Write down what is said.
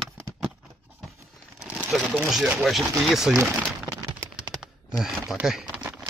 这个东西我也是第一次用。哎，打开。